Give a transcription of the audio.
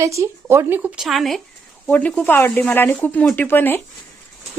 त्याची ओढणी खूप छान आहे. ओढणी खूप आवडली मला आणि खूप मोठी पण आहे.